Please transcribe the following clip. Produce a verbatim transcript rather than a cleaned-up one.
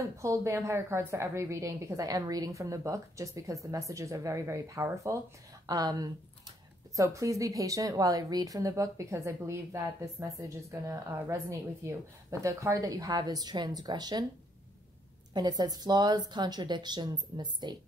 Pulled vampire cards for every reading because I am reading from the book, just because the messages are very, very powerful. Um, so please be patient while I read from the book, because I believe that this message is gonna uh, resonate with you. But the card that you have is Transgression, and it says flaws, contradictions, mistakes.